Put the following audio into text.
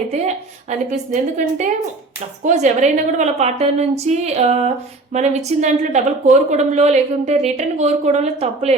అయితే అనిపిస్తుంది. ఎందుకంటే అఫ్కోర్స్ ఎవరైనా కూడా వాళ్ళ పార్ట్నర్ నుంచి మనం ఇచ్చిన దాంట్లో డబుల్ కోరుకోవడంలో లేకుంటే రిటర్న్ కోరుకోవడంలో తప్పులేదు.